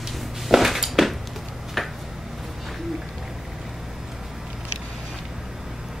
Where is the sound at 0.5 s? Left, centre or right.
Centre.